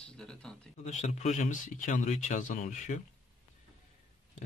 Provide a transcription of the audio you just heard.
Sizlere tanıtayım. Arkadaşlar, projemiz iki Android cihazdan oluşuyor.